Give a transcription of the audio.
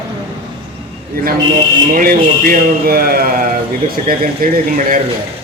ಈಗ ನಮ್ಮ ಮುನೋಳಿ OP ಅವ್ರದ್ದು ಇದಕ್ಕೆ ಸಿಕ್ಕೈತೆ ಅಂತೇಳಿ ಇದು ಮಾಡ್ಯಾರ.